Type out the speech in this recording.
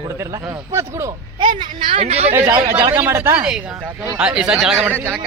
ಕೊಡ್ತಿರಲ್ಲ? 20 ಕೊಡು. ಏ, ಜಳಕ ಮಾಡತ್ತಾ? ಈ ಸಲ ಜಳಕ ಮಾಡ್ತಾ.